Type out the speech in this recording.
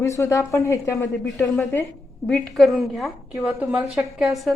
सुद्धा आपण ह्याच्यामध्ये बीटरमध्ये बीट करून घ्या किंवा तुम्हाला शक्य असेल.